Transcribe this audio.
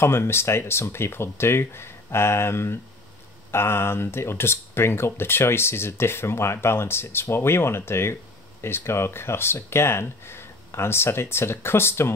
Common mistake that some people do, and it'll just bring up the choices of different white balances. What we want to do is go across again and set it to the custom.